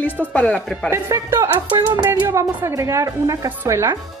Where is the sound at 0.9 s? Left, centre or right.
Right.